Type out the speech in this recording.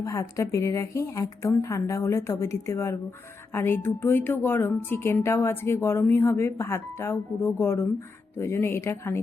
ভাতটা বেড়ে রাখি, একদম ঠান্ডা হলে তবে দিতে পারবো। আর এই দুটোই তো গরম, চিকেনটাও আজকে গরমই হবে, ভাতটাও পুরো গরম, তো ওই জন্য এটা খানিক।